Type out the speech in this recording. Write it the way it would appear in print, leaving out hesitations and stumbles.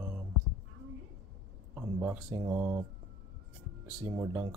Unboxing of Seymour Duncan.